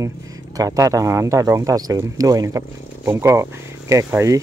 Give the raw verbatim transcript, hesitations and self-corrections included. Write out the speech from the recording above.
ขาดธาตุอาหารธาตุรองธาตุเสริมด้วยนะครับผมก็แก้ไข